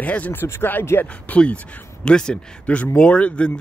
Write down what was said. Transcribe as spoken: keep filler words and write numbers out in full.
Hasn't subscribed yet, please listen. There's more than